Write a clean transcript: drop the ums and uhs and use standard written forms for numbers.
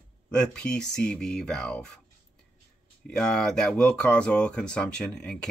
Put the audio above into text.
The PCV valve. That will cause oil consumption and